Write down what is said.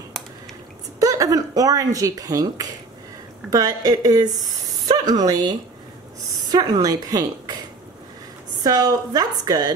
It's a bit of an orangey pink, but it is certainly, certainly pink. So that's good.